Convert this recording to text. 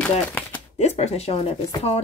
But this person showing up is tall.